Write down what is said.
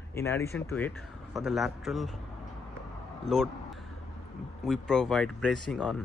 In addition to it, for the lateral load, we provide bracing on